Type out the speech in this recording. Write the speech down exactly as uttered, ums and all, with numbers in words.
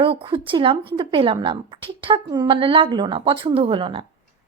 খুঁজছিলাম কিন্তু পেলাম না, ঠিকঠাক মানে লাগলো না, পছন্দ হলো না।